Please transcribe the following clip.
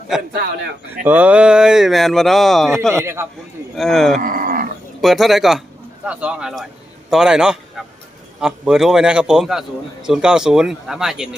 เกินเศร้าแล้ว เฮ้ย แมนบ่เนาะ ซื้อดีเลยครับผมซื้อ เออ เปิดเท่าไหร่ก่อน 22,500 ต่อได้เนาะ ครับ เอาเบอร์โทรไปนะครับผม 90 090 357